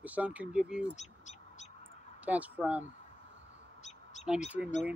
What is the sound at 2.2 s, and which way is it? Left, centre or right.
Speech, centre.